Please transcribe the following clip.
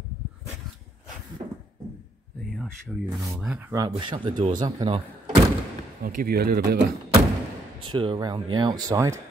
There you are, I'll show you and all that. Right, we'll shut the doors up and I'll give you a little bit of a tour around the outside.